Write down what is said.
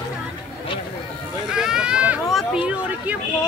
बहुत भीड़ हो रखी है।